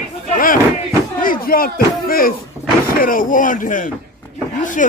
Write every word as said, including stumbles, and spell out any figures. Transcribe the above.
Ref, he dropped the fist. You should have warned him. You should.